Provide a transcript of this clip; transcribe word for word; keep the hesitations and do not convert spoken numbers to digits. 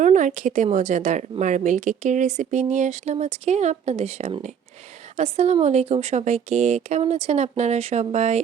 আর খেতে মজাদার মার্বেল কেকের রেসিপি নিয়ে আসলাম আজকে আপনাদের সামনে। আসসালামু আলাইকুম সবাইকে, কেমন আছেন আপনারা সবাই?